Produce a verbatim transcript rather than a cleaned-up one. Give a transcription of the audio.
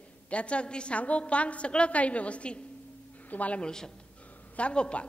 त्याचं अगदी सांगोपांग सगळं काही व्यवस्थित तुम्हाला मिळू शकतं, सांगोपांग.